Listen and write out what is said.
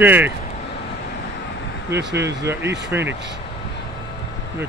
Okay, this is East Phoenix. The